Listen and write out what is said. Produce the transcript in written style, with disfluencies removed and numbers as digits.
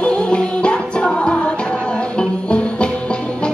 Đất cho đời.